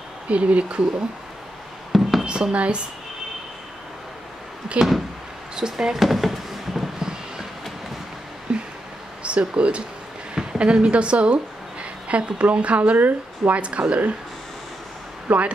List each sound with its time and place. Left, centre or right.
0.3 s speech: right
1.9 s a sound: centre
2.2 s speech: right
4.7 s speech: right
5.6 s speech: centre
5.9 s a sound: centre
7.0 s a sound: centre
8.5 s a sound: right
9.2 s a woman's voice: right
12.9 s speech: right
13.6 s speech: right
15.3 s speech: right